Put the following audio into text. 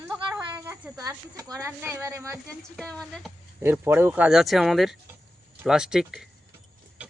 অন্ধকার হয়ে গেছে তো আর কিছু করার নেই, এবার এমার্জেন্সিটা আমাদের। এরপরেও কাজ আছে আমাদের, প্লাস্টিক।